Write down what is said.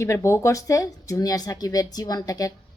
সাকিবের বউ করছে, জুনিয়র সাকিবের জীবনটাকে।